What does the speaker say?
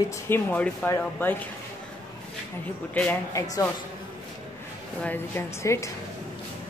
Which he modified our bike and he put it an exhaust. So as you can see it.